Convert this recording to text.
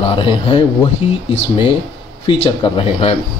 रहे हैं वही इसमें फीचर कर रहे हैं।